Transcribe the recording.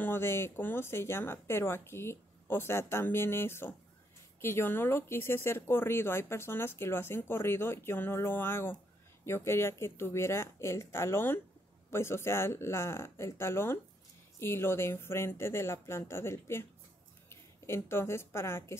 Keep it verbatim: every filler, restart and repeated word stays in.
De, ¿cómo se llama? Pero aquí, o sea, también eso, que yo no lo quise hacer corrido. Hay personas que lo hacen corrido, yo no lo hago. Yo quería que tuviera el talón, pues, o sea, la, el talón y lo de enfrente de la planta del pie. Entonces, para que